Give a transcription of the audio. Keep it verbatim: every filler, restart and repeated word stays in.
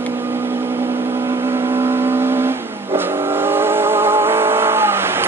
(no speech)